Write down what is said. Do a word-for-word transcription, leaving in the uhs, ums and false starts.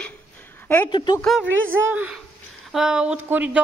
Ето тук влиза а, от коридора.